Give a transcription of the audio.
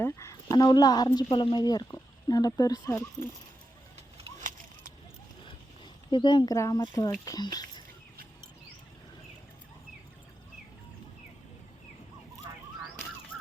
ஆனால் உள்ள ஆரஞ்சு பழம் மாதிரியே இருக்கும், நல்லா பெருசாக இருக்கும். இதுதான் கிராமத்து வாழ்க்கைன்றது.